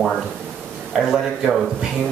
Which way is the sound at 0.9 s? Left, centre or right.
Centre.